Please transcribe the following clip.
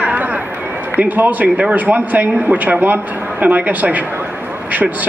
In closing, there is one thing which I want, and I guess I should say.